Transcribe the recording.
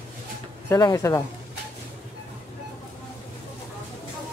Isa lang, isa lang.